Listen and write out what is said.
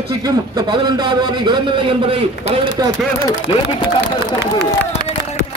கட்சிக்கும் இந்த 11வது வார்டில் இடமில்லை என்பதை தலைவர் தேர்தல் நிரூபித்து காட்டியிருக்கிறது.